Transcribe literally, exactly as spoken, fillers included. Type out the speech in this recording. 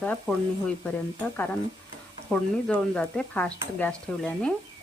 फोडणी होईपर्यंत, कारण फोडणी जळून जाते फास्ट गॅस ठेवल्याने.